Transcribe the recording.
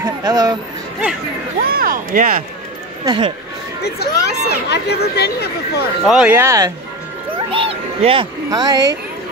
Hello. Wow. Yeah. It's awesome. I've never been here before. Oh, yeah. Yeah. Hi.